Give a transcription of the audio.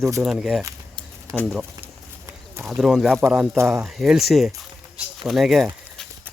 ದುಡ್ಡು ನನಗೆ ಅಂದರು. ಆದರೂ ಒಂದು ವ್ಯಾಪಾರ ಅಂತ ಹೇಳಿಸಿ ಕೊನೆಗೆ.